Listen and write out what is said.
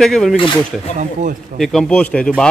है कि vermi compost है? कंपोस्ट। ये कंपोस्ट है जो बाहर।